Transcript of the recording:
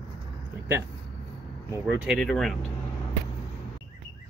Like that. We'll rotate it around.